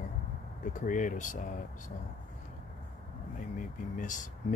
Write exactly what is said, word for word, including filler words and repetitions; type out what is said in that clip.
the creator side. So I may be miss.